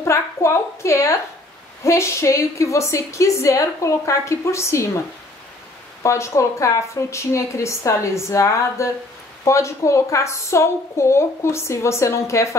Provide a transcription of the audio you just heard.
Para qualquer recheio que você quiser colocar aqui por cima. Pode colocar a frutinha cristalizada, pode colocar só o coco se você não quer